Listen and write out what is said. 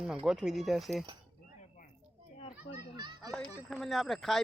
ગોઠવી દીધા છે. હાલો યુટ્યુબ ફેમિલી, આપણે ખાઈ.